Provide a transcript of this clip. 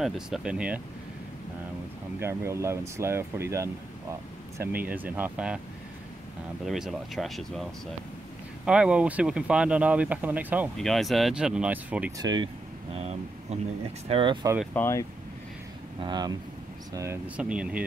There's stuff in here. I'm going real low and slow. I've probably done, what, 10 meters in half hour, but there is a lot of trash as well. So, all right, well, we'll see what we can find, and I'll be back on the next hole. You guys, just had a nice 42 on the Xterra 505. So there's something in here.